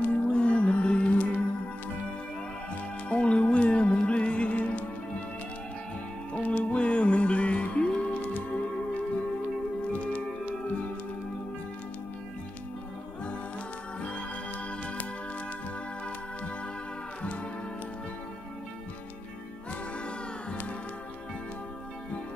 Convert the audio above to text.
Only women bleed. Only women bleed. Only women bleed.